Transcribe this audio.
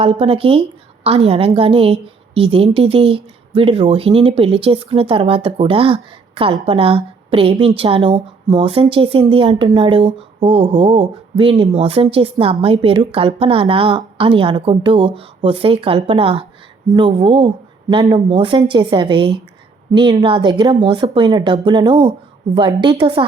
కల్పనకి అని అనగానే, ఇదేంటిది, వీడు రోహిణిని పెళ్లి చేసుకున్న తర్వాత కూడా కల్పన ప్రేమించాను మోసం చేసింది అంటున్నాడు. ఓహో, వీణ్ణి మోసం చేసిన అమ్మాయి పేరు కల్పనానా అని అనుకుంటూ, ఒసే కల్పన, నువ్వు నన్ను మోసం చేశావే. నేను నా దగ్గర మోసపోయిన డబ్బులను వడ్డీతో సహా.